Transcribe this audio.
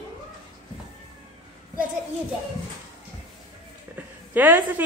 That's what you did. Josephine.